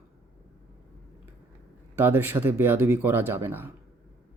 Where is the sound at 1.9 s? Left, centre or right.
Centre.